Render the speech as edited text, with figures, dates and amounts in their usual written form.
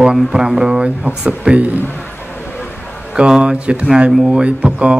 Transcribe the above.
1562 ក៏ជាថ្ងៃមួយប្រកប។